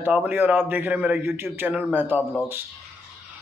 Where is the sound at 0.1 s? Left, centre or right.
Right.